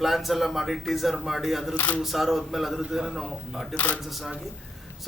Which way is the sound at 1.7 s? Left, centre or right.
Left.